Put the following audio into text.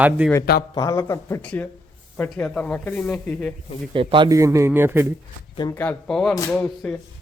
હાર્દિકભાઈ તાપ હાલ હતા, પઠિયા પઠિયા તારમાં કરી નાખી છે. હજી કંઈ પાડી નહીં ને ફેરવી, કેમ કે આજ પવન બહુ છે.